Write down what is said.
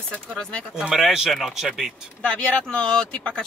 Se kroz nekakav... Umreženo će bit. Da, vjerojatno tipa kad